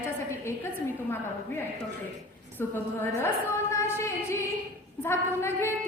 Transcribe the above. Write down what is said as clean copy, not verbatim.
त्याच्यासाठी एकच मी तुम्हाला उभी ऐकवते. सुखभर सोनाशेची झाकून घेती.